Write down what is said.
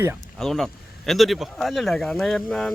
അതുകൊണ്ടാണ്. എന്തുപറ്റിപ്പോ? അല്ലല്ല, കാരണം.